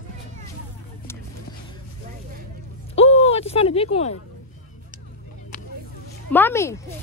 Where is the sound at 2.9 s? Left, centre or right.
Centre.